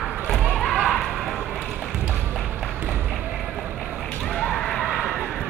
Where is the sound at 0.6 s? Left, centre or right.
Centre.